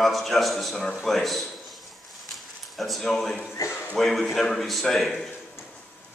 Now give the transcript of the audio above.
God's justice in our place. That's the only way we could ever be saved.